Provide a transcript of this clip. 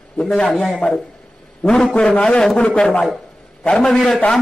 என்னையா அநியாயமா இருக்கு? ஊருக்கு ஒரு நாயம், உங்களுக்கு ஒரு நாயம். கர்ம வீரர்.